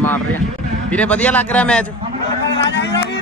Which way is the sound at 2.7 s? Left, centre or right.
Left.